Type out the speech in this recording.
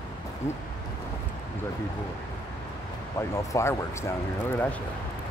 Ooh, looks like people are lighting off fireworks down here. Look at that shit.